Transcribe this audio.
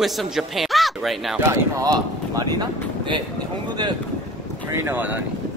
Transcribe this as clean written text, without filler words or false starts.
Some Japan right now. じゃあ今はマリーナで、日本語でマリーナは何？